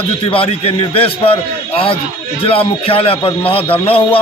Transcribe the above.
राजू तिवारी के निर्देश पर आज जिला मुख्यालय पर महाधरना हुआ।